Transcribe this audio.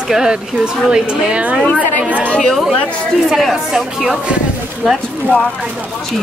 Good. He was really tan. He said I was cute. Let's do He said I was so cute. Let's walk to